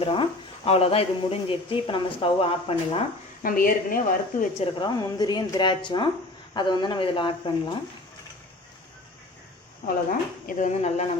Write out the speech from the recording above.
அவ்வளோதான், இது முடிஞ்சிருச்சு. இப்போ நம்ம ஸ்டவ் ஆஃப் பண்ணிடலாம். நம்ம ஏற்கனவே வறுத்து வச்சுருக்கிறோம் முந்திரியும் திராட்சையும், அதை வந்து நம்ம இதில் ஆட் பண்ணலாம். அவ்வளோதான். இது வந்து நல்லா நம்ம